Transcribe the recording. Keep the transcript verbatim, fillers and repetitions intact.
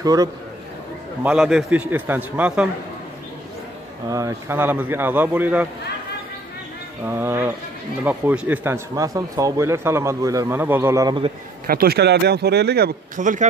Ko'rib, молодец deyish esdan chiqmasin. Kanalimizga a'zo bo'linglar. Nima qo'yish esdan chiqmasin. Sog' bo'linglar, salomat bo'linglar. Mana bozorlarimizda kartoshkalarni ham so'raylik. Bu qizil.